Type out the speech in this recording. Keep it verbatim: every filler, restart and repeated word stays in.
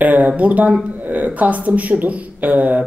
E, buradan e, kastım şudur. E,